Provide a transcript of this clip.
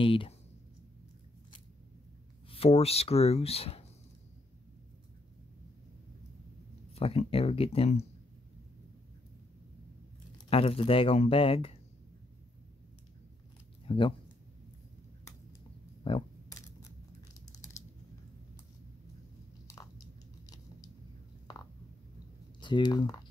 Need 4 screws. If I can ever get them out of the daggone bag. There we go. Well, 2,